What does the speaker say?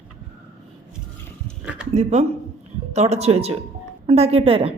ഇതിപ്പം തുടച്ച് വെച്ചു, ഉണ്ടാക്കിയിട്ട് വരാം.